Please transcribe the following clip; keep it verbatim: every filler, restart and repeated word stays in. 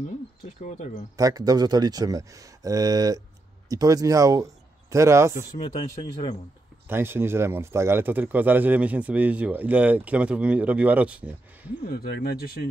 No, coś koło tego. Tak, dobrze to liczymy. Yy, I powiedz, Michał, teraz... To w sumie tańsze niż remont. Tańsze niż remont, tak, ale to tylko zależy, ile miesięcy by jeździła. Ile kilometrów by robiła rocznie. No, to jak na dziesięć.